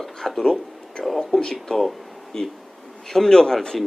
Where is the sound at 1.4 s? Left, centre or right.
Centre.